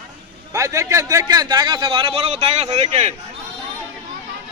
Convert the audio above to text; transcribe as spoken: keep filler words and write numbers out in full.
ভাই দেখেন দেখেন, দাগ আছে, বারো বড় দাগ আছে, দেখেন।